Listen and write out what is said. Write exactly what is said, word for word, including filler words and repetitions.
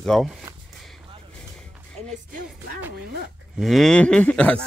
So. And it's still flowering, look. Mm-hmm.